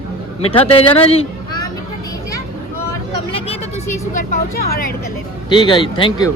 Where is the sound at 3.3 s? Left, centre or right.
Centre.